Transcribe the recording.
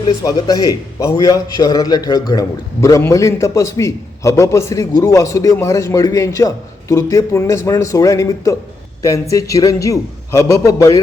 आपले स्वागत आहे. पाहूया शहरातल्या ठळक घडामोडी. ब्रह्मलीन तपस्वी हबप श्री गुरु वासुदेव महाराज मढवी यांच्या तृतीय पुण्यस्मरण सोहळ्यानिमित्त त्यांचे चिरंजीव हबप.